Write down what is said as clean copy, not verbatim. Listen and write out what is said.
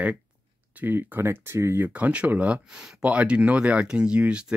To connect to your controller, but I didn't know that I can use